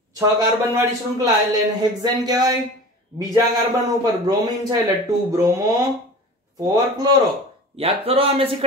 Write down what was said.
6 carbon વાળી શૃંખલા એટલે એને હેક્ઝેન કહેવાય. બીજા કાર્બન ઉપર બ્રોમિન છે એટલે 2 બ્રોમો 4 ક્લોરો. યાદ કરો, અમે.